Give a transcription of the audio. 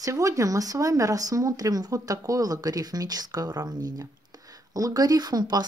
Сегодня мы с вами рассмотрим вот такое логарифмическое уравнение. Логарифм по